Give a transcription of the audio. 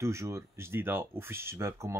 Toujours جديدة وفي الشباب كما.